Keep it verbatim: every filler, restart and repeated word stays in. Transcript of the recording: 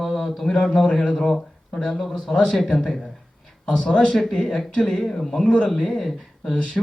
ತುಮಿನಾಡ್ನವರು ಹೇಳಿದ್ರು ನೋಡಿ, ಅಲ್ಲೊಬ್ರು ಸ್ವರಾಜ್ ಶೆಟ್ಟಿ ಅಂತ ಇದ್ದಾರೆ. ಆ ಸ್ವರಾಜ್ ಶೆಟ್ಟಿ ಆ್ಯಕ್ಚುಲಿ ಮಂಗಳೂರಲ್ಲಿ ಶಿವ.